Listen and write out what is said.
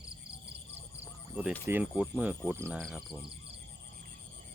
บ่ได้ตีนกุดมือกุดนะครับผม